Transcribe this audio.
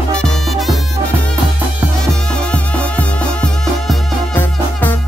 (no speech)